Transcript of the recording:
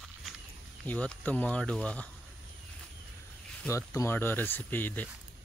ಇವತ್ತು ಮಾಡುವ ರೆಸಿಪಿ ಇದೆ.